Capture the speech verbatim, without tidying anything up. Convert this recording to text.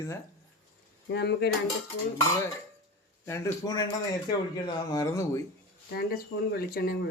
ഇനി നമുക്ക് രണ്ട് സ്പൂൺ നമ്മൾ രണ്ട് സ്പൂൺ എണ്ണ നേരത്തെ ഒഴിക്കേണ്ടതാണ്, മറന്നുപോയി. രണ്ട് സ്പൂൺ വെളിച്ചെണ്ണ.